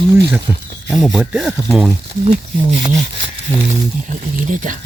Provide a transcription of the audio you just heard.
ยครับ ยังบ่เบิดเด้อครับหมู่นี่ อุ้ย หมู่นี่ นี่ครับ อีหลีเด้อจ้ะ